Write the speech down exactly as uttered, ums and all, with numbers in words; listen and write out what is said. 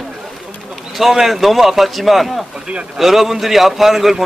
처음에는 너무 아팠지만 여러분들이 아파하는 걸 보면.